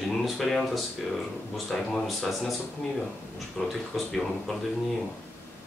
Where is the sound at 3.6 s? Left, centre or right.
Centre.